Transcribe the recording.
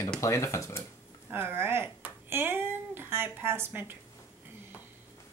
Into play in defense mode. All right. And I pass my turn.